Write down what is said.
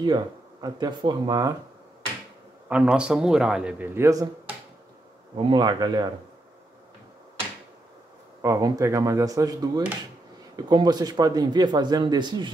Ó, até formar a nossa muralha, beleza? Vamos lá, galera. Ó, vamos pegar mais essas duas. E como vocês podem ver, fazendo desse